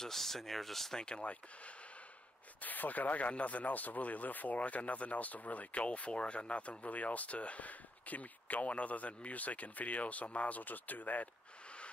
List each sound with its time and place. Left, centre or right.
0.0 s speech: centre
0.9 s speech: centre; by 11.2 s left